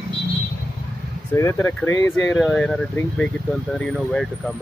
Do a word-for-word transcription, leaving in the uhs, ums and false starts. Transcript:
So ಇದೇ ಥರ crazy ಆಗಿರೋ ಏನಾದ್ರು ಡ್ರಿಂಕ್ ಬೇಕಿತ್ತು ಅಂತಂದ್ರೆ, you know where to come.